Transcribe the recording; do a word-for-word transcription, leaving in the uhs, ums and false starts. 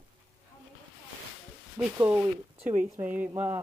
Week or week, two weeks maybe it might.